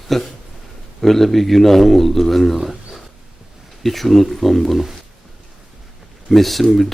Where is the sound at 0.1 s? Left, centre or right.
Centre.